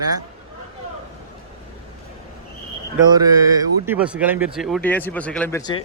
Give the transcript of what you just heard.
இந்த ஒரு ஊட்டி பஸ் கிளம்பிருச்சு, ஊட்டி AC bus கிளம்பிருச்சு.